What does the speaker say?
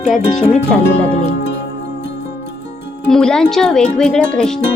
त्या दिशेने चालू लागले. मुलांच्या वेगवेगळ्या प्रश्नांना.